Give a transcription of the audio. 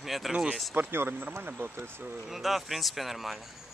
Ну, Метров 10. С партнерами нормально было? То есть, Ну да, в принципе, нормально.